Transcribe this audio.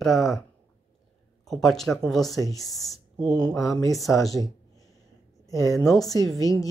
para compartilhar com vocês a mensagem. Não se vingue.